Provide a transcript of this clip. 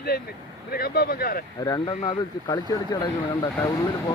രണ്ടെണ്ണം അത് കളിച്ച് കളിച്ച് കിടക്കുന്നു കണ്ട ഉള്ളിൽ.